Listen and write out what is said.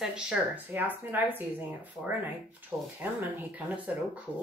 Said sure. So he asked me what I was using it for, and I told him, and he kind of said, oh, cool.